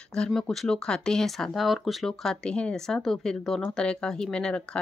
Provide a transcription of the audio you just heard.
घर में कुछ लोग खाते हैं सादा और कुछ लोग खाते हैं ऐसा, तो फिर दोनों तरह का ही मैंने रखा।